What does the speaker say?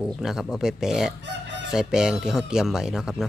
ลูกนะครับ เอาไปแปะใส่แปลงที่เฮาเตรียมไว้เนาะครับเนาะ